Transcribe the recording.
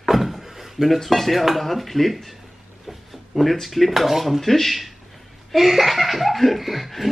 Wenn er zu sehr an der Hand klebt. Und jetzt klebt er auch am Tisch.